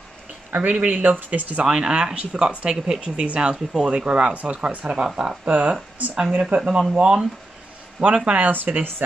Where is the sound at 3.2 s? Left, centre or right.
Right.